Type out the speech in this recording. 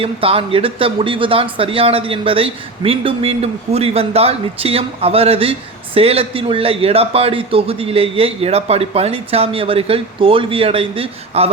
தான் எடுத்த முடிவுதான் சரியானது என்பதை மீண்டும் மீண்டும் கூறி வந்தால் நிச்சயம் அவரது சேலத்தில் உள்ள எடப்பாடி தொகுதியிலேயே எடப்பாடி பழனிசாமி அவர்கள் தோல்வியடைந்து.